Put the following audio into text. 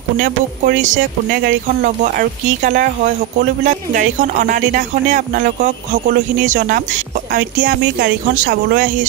কোনে বুক কৰিছে, কোনে গাড়ীখন ল'ব আৰু কি কালাৰ হয়, সকলোবিলাক গাড়ীখন অনা দিনাখনেই আপোনালোকক সকলোখিনি জনাম। এতিয়া আমি গাড়ীখন চাবলৈ আহিছোঁ।